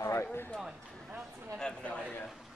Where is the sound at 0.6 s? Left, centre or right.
Centre.